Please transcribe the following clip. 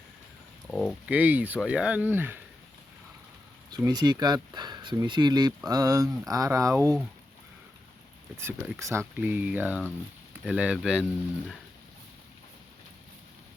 Okay, so ayan. Sumisikat, sumisilip ang araw. It's exactly 11.